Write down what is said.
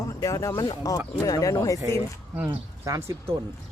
เดี๋ยวมันออกเนื้อเดี๋ยวหนูให้ซิม 30 ต้น